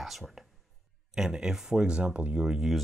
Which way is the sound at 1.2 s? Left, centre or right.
Centre.